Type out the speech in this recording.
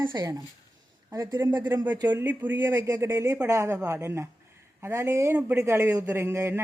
செய்யணும்? அதை திரும்ப திரும்ப சொல்லி புரிய வைக்க கிடையிலே படாத பாடு என்ன. அதாலே இப்படி கழுவி ஊத்துறீங்க என்ன?